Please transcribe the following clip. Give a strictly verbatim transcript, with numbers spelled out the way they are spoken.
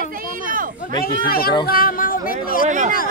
veinticinco creo. Más o menos.